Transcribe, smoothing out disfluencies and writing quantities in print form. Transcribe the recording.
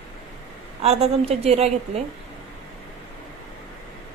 अर्धा चमचा जिरा घेतले.